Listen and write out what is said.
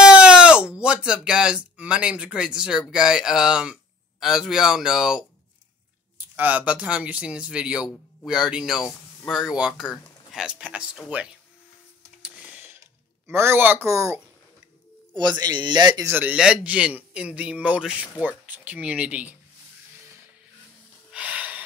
What's up, guys? My name's the Crazy Syrup Guy. As we all know, by the time you've seen this video, we already know Murray Walker has passed away. Murray Walker is a legend in the motorsport community.